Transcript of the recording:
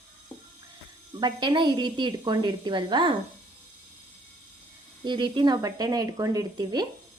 ಬಟ್ಟೆನ ಈ ರೀತಿ ಇಟ್ಕೊಂಡಿರ್ತೀವಲ್ವಾ, ಈ ರೀತಿ ನಾವು ಬಟ್ಟೆನ ಇಟ್ಕೊಂಡಿರ್ತೀವಿ.